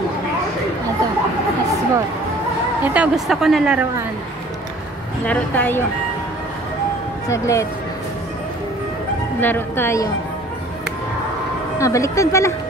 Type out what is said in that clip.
Ito, asbot. Ito, gusto ko na laruan. Laro tayo. Saglit. Laro tayo. Ah, baliktad pala.